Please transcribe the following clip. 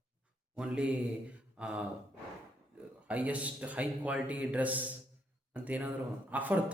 Only highest high quality dress ಅಂತ ಏನಾದರೂ offer.